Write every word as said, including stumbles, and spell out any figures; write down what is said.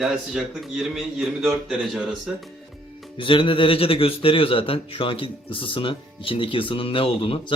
İdeal sıcaklık yirmi yirmi dört derece arası. Üzerinde derece de gösteriyor zaten şu anki ısısını, içindeki ısının ne olduğunu.